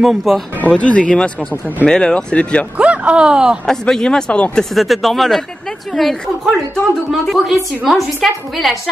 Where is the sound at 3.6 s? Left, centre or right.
Centre.